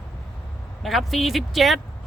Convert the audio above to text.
นะครับ47